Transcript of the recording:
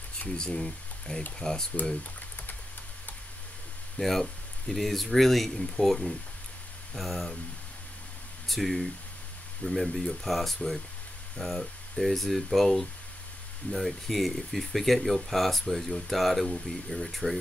Choosing a password. Now, it is really important to remember your password. There is a bold note here. If you forget your password, your data will be irretrievable.